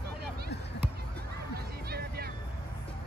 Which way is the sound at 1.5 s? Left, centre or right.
Right.